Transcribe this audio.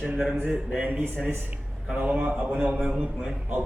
İşlemlerimizi beğendiyseniz kanalıma abone olmayı unutmayın.